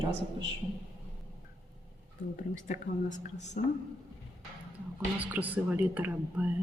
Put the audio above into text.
Одразу пишу. Добре, ось така у нас краса. Так, у нас красива літера Б.